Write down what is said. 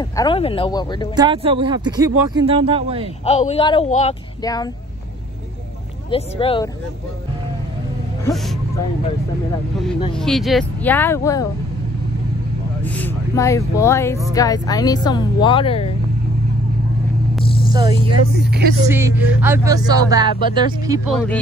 I don't even know what we're doing. Dad said we have to keep walking down that way. Oh, we got to walk down this road. He just, yeah, I will. My voice, guys, I need some water. So you guys can see, I feel so bad, but there's people leaving.